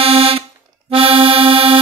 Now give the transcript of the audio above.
(no speech)